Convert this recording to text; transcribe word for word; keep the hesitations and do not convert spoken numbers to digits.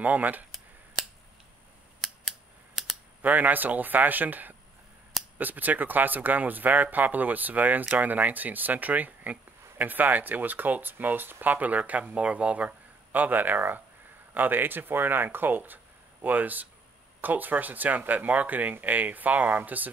Moment. Very nice and old-fashioned. This particular class of gun was very popular with civilians during the nineteenth century. In, in fact, it was Colt's most popular cap and ball revolver of that era. Uh, the eighteen forty-nine Colt was Colt's first attempt at marketing a firearm to civilians.